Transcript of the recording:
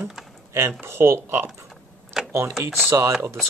And pull up on each side of the